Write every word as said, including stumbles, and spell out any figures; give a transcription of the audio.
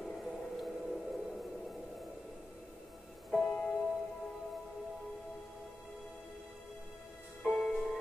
(no speech)